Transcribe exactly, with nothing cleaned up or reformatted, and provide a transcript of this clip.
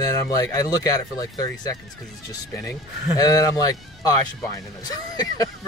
Then I'm like, I look at it for like thirty seconds because it's just spinning. And then I'm like, oh, I should bind it.